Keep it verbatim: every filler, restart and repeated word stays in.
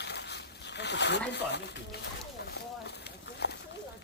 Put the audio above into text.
그래서 별건 또 안 됐지.